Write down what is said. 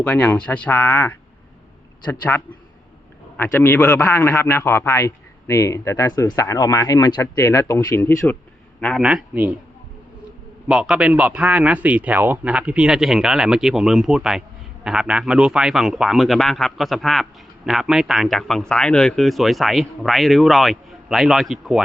กันอย่างช้าๆ ชัดๆ อาจจะมีเบลอบ้างนะครับนะขออภัยนี่ แต่จะสื่อสารออกมาให้มันชัดเจนและตรงฉินที่สุดนะครับนะนี่ เบาะก็เป็นเบาะผ้านะสี่แถวนะครับ พี่ๆน่าจะเห็นกันแล้วแหละเมื่อกี้ผมลืมพูดไปนะครับนะมาดูไฟฝั่งขวามือกันบ้างครับ ก็สภาพนะครับ ไม่ต่างจากฝั่งซ้ายเลยคือสวยใสไร้ริ้วรอย ไร้รอยขีดข่วน